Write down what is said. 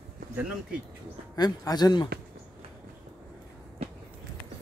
જન્મથી જ છું. એમ? આ જન્મ.